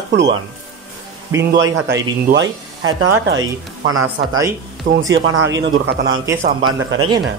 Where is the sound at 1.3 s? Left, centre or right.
Centre.